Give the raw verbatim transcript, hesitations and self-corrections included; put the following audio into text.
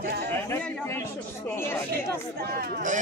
Najlepiej pięścią w stół.